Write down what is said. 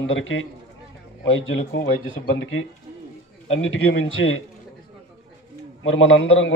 అందరికీ, వైద్యులకు, వైద్య సిబ్బందికి, అన్నిటికీ మించి మరి మనందరం.